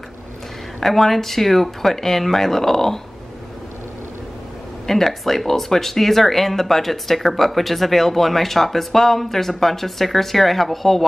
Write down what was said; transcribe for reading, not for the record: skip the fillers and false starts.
I wanted to put in my little index labels, which these are in the budget sticker book, which is available in my shop as well. There's a bunch of stickers here. I have a whole